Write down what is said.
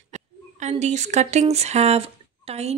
And these cuttings have tiny